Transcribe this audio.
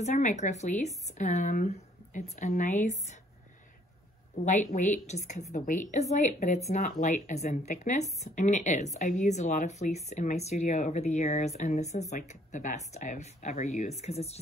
This is our microfleece. It's a nice lightweight just because the weight is light, but it's not light as in thickness. I mean, it is. I've used a lot of fleece in my studio over the years, and this is like the best I've ever used because it's